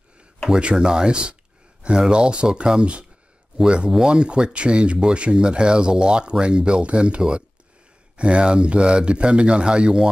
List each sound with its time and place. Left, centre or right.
0.6 s speech: centre